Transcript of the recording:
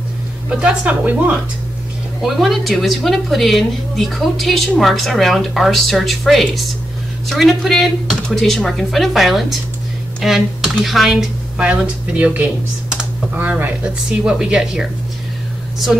But that's not what we want. What we want to do is we want to put in the quotation marks around our search phrase. So we're going to put in a quotation mark in front of violent and behind violent video games. All right, let's see what we get here. So